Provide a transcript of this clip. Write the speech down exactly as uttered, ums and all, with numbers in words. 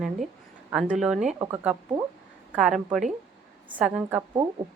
అండి. అందులోనే ఒక కప్పు కారం పొడి, సగం కప్పు ఉప్పు.